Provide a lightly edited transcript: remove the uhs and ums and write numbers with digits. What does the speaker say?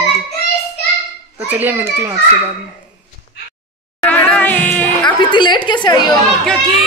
तो चलिए मिलती हूँ आपसे बाद में। आप इतनी लेट कैसे आई हो? क्योंकि।